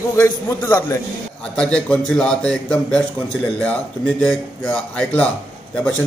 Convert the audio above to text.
Smooth जातलें. आतांचे council आहा ते एकदम बेस्ट कौन्सील येयल्ले आहा. तुमी जे आयकलां त्या भशेन.